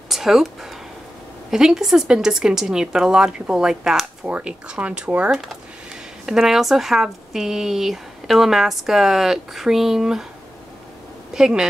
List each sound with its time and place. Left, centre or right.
0.1 s speech: centre
6.2 s speech: centre
11.3 s speech: centre